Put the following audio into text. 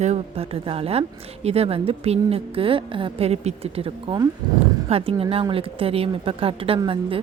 தேவைப்படுறதால இதை வந்து பின்னுக்கு பெருப்பித்துட்டு இருக்கோம். பார்த்திங்கன்னா உங்களுக்கு தெரியும், இப்போ கட்டடம் வந்து.